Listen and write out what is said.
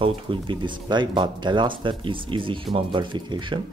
Code will be displayed, but the last step is easy human verification.